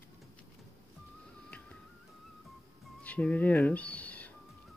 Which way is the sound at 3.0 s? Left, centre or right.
Centre.